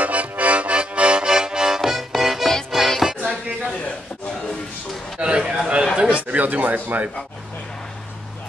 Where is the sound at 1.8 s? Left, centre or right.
Centre.